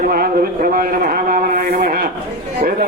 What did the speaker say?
నమః, త్రివిక్రమాయ నమః, వామనాయ నమః.